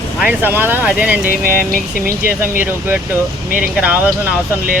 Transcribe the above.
ఆయన సమాధానం అదేనండి, మేము మీకు సిమెంట్ చేసాం, మీరు పెట్టు, మీరు ఇంకా రావాల్సిన అవసరం లేదు.